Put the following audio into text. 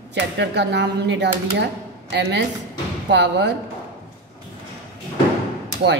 Chapter का नाम हमने डाल दिया MS PowerPoint।